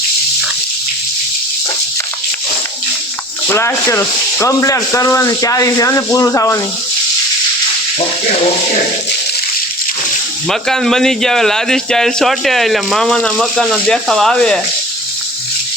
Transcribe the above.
Plaster complete કરવાની ચારી છે અને પૂરું થવાની. Okay okay. મકાન બની ગયા, હવે લાદી સ્ટાઇલ સોટે એટલે મામાના મકાન દેખાવ આવે.